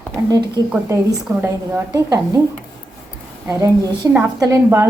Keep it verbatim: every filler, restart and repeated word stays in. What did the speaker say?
అన్నిటికీ కొత్తవి తీసుకున్నాడు అయింది కాబట్టి ఇక అన్నీ అరేంజ్ చేసి నాఫ్తలిన్ బాల్.